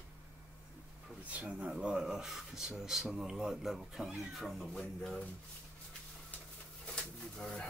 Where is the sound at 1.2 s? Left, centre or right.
Right.